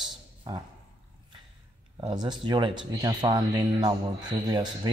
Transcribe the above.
This unit you can find in our previous